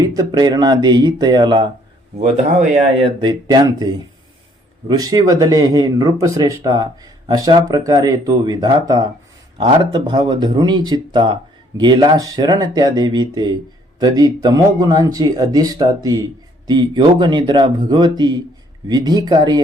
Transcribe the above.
प्रेरणा देई तयाला वधावया या दैत्यांते. ऋषी वदले, हे नृपश्रेष्ठा, अशा प्रकारे तो विधाता आर्तभाव धरुणी चित्ता गेला शरण त्या देवी ते. तदी तमोगुणांची अधिष्ठाती ती योगनिद्रा भगवती विधी कार्य.